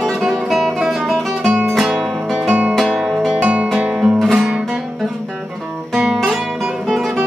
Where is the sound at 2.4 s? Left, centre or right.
Right.